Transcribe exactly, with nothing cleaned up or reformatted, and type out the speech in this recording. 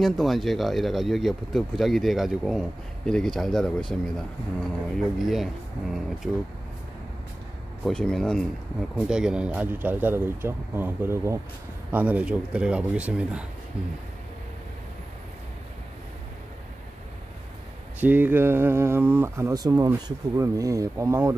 년 동안 제가 이래가지고 여기에 붙어 부작이 돼 가지고 이렇게 잘 자라고 있습니다. 어, 여기에 어, 쭉 보시면은 콩짜개는 아주 잘 자라고 있죠. 어, 그리고 안으로 쭉 들어가 보겠습니다. 음. 지금 아노스뭄 슈퍼블룸이 꽃망울을